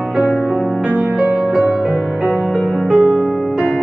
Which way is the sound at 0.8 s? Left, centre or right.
Right.